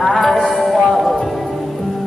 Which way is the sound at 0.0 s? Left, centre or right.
Centre.